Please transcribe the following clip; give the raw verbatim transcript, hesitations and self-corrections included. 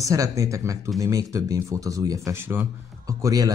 Szeretnétek megtudni még több infót az új ef esről, akkor jelezzetek.